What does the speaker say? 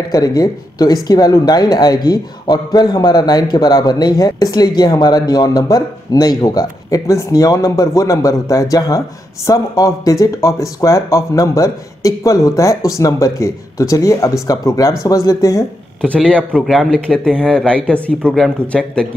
करेंगे तो इसकी वैल्यू 9 आएगी और 12 हमारा 9 के बराबर नहीं है, इसलिए ये हमारा नियॉन नंबर नहीं होगा। It means neon number वो नंबर होता है जहां sum of digit of square of number equal होता है उस नंबर के। तो चलिए अब इसका प्रोग्राम समझ लेते हैं। तो चलिए अब प्रोग्राम लिख लेते हैं। Write a C program to check the